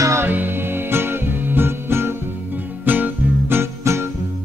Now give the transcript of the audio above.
Morir.